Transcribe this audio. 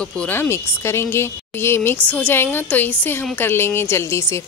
पूरा मिक्स करेंगे। ये मिक्स हो जाएगा तो इसे हम कर लेंगे जल्दी से।